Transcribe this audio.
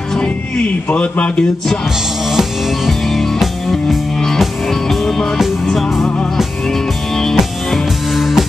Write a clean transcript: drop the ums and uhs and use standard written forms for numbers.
Me, but my guitar. But my guitar.